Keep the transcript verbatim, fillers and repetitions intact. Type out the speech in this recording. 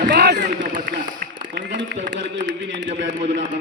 फटका, कणकणीत चौकार विपिन यांच्या बॅटमधून आपण.